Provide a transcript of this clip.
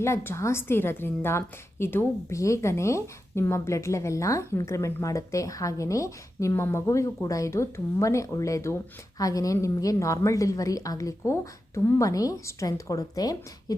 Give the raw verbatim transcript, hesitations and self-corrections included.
ಎಲ್ಲ ಜಾಸ್ತಿ ಇರೋದ್ರಿಂದ ಇದು ಬೇಗನೆ ನಿಮ್ಮ ಬ್ಲಡ್ ಲೆವೆಲ್ನ ಇನ್ಕ್ರಿಮೆಂಟ್ ಮಾಡುತ್ತೆ. ಹಾಗೆಯೇ ನಿಮ್ಮ ಮಗುವಿಗೂ ಕೂಡ ಇದು ತುಂಬಾ ಒಳ್ಳೆಯದು. ಹಾಗೆಯೇ ನಿಮಗೆ ನಾರ್ಮಲ್ ಡೆಲಿವರಿ ಆಗಲಿಕ್ಕೂ ತುಂಬಾ ಸ್ಟ್ರೆಂತ್ ಕೊಡುತ್ತೆ.